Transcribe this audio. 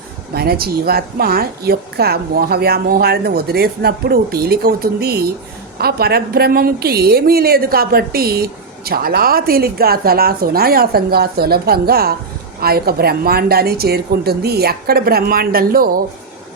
మన జీవాత్మ యొక్క మోహ వ్యామోహాలను వదిలేసినప్పుడు తేలికవుతుంది. ఆ పరబ్రహ్మంకి ఏమీ లేదు కాబట్టి చాలా తేలిగ్గా, చాలా సునాయాసంగా, సులభంగా ఆ యొక్క బ్రహ్మాండాన్ని చేరుకుంటుంది. ఎక్కడ బ్రహ్మాండంలో